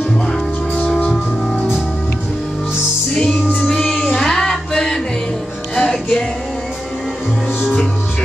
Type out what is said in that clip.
Seem to be happening again.